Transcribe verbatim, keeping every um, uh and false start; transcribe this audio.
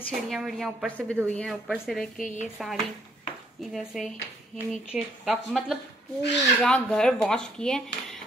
सीढ़ियाँ वीढ़ियाँ ऊपर से भी धोई हैं, ऊपर से लेके ये सारी इधर से ये नीचे तक, मतलब पूरा घर वॉश किए।